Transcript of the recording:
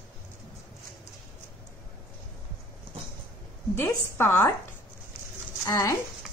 This part and